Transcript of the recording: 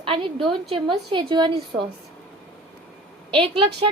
आणि 2 चम्मच शेजवानी सॉस. एक लक्षात.